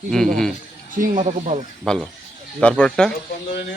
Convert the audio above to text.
শিং মাথা খুব ভালো। ভালো। তারপরটা?